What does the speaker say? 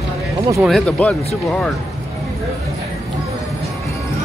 I almost want to hit the button super hard.